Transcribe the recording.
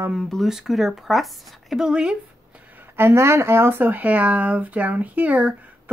Bluescooter Press, I believe. And then I also have down here the